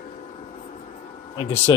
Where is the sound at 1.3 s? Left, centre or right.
Centre.